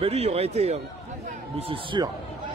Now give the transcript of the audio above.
Mais lui, il aurait été, hein. Mais c'est sûr.